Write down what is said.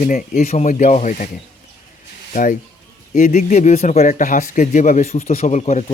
দিনে এই সময় দেওয়া হয়ে থাকে। তাই এই দিক দিয়ে বিবেচনা করে একটা হাঁসকে যেভাবে সুস্থ সবল করে।